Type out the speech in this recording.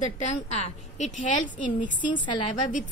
The tongue are: it helps in mixing saliva with